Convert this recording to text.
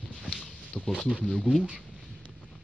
В такую абсолютную глушь.